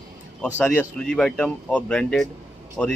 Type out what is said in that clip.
और सारी exclusive item और ब्रांडेड और।